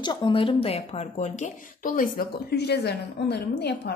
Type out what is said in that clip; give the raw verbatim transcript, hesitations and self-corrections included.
Onarım da yapar Golgi. Dolayısıyla hücre zarının onarımını yapar.